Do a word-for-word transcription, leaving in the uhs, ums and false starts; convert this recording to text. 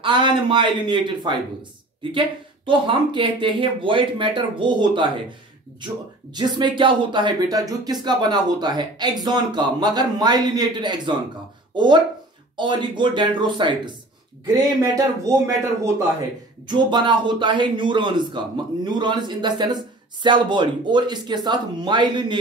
Unmyelinated fibres, ठीक है। तो हम कहते हैं व्हाइट मैटर वो होता है जो जिसमें क्या होता है बेटा, जो किसका बना होता है, एक्सॉन का, मगर माइलिनेटेड एक्सॉन का, और oligodendrocytes. Grey matter वो मैटर होता है जो बना होता है न्यूरॉन्स का, neurons in the sense cell body, और इसके साथ माइलिनेटेड।